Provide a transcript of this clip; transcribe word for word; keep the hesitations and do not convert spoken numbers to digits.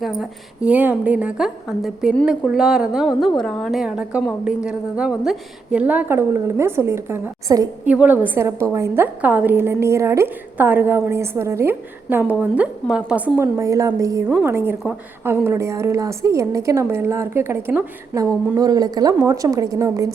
ஏன் அப்படின்னாக்கா அந்த பெண்ணுக்குள்ளார தான் வந்து ஒரு ஆணே அடக்கம் அப்படிங்கிறத தான் வந்து எல்லா கடவுள்களுமே சொல்லியிருக்காங்க. சரி, இவ்வளவு சிறப்பு வாய்ந்த காவிரியில் நீராடி தாருகாவனேஸ்வரரையும் நாம் வந்து ம பசும்பொன் மயிலாம்பிகையும் வணங்கியிருக்கோம். அவங்களுடைய அருளாசி என்றைக்கும் நம்ம எல்லாருக்கும் கிடைக்கணும், நம்ம முன்னோர்களுக்கெல்லாம் மோட்சம் கிடைக்கணும் அப்படின்னு.